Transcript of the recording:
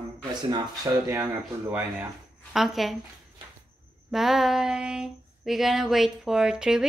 That's enough. Shut it down. I'm going to put it away now. Okay. Bye. We're gonna wait for 3 weeks.